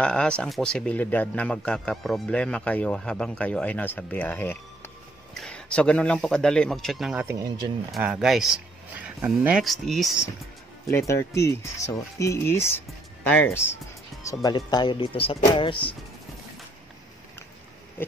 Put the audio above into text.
Mataas ang posibilidad na magkakaproblema kayo habang kayo ay nasa biyahe. So ganun lang po kadali mag-check ng ating engine, guys. And next is letter T. So T is tires. So balik tayo dito sa tires.